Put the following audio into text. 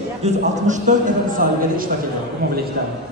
164 nəfər müsabiqədə iştirak edir ümumilikdə.